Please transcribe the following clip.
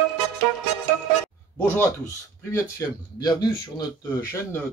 Bonjour à tous, Privet всем, bienvenue sur notre chaîne.